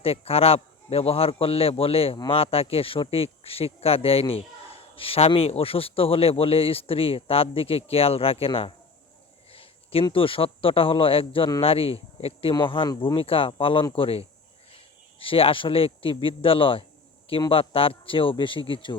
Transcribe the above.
খারাপ ব্যবহার করলে বলে মা তাকে সঠিক শিক্ষা দেয়নি। স্বামী অসুস্থ হলে বলে স্ত্রী তার দিকে খেয়াল রাখে না। কিন্তু সত্যটা হলো, একজন নারী একটি মহান ভূমিকা পালন করে। সে আসলে একটি বিদ্যালয় কিংবা তার চেয়েও বেশি কিছু।